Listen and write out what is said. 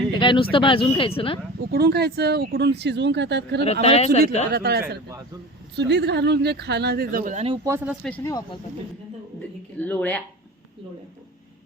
ते काय नुसतं भाजून खायचं ना? उकडून खायचं, उकडून शिजवून खातात. खरं आम्हाला चुलीत रताळ्यासारखं? रताळ्यासारखं चुलीत घालून जे खाणं ते जवळ आणि उपवासाला स्पेशली वापरतात. लोळ्या. लोळ्या.